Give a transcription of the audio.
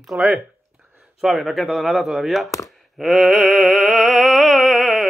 Con la E. Suave, no he cantado nada todavía.